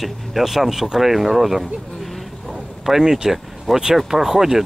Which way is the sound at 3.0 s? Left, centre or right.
Centre.